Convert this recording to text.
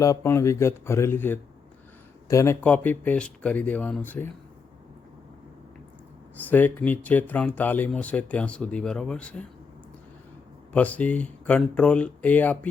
પણ વિગત ભરેલી છે તેને કોપી પેસ્ટ કરી દેવાનું છે, શેક નીચે ત્રણ તાલીમો છે ત્યાં સુધી, બરાબર છે. પછી કંટ્રોલ એ આપી.